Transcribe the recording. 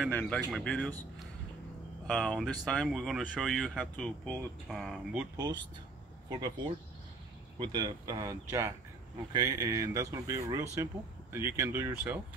And like my videos. On this time we're going to show you how to pull wood post 4x4 with the jack. Okay, and that's going to be real simple and you can do yourself.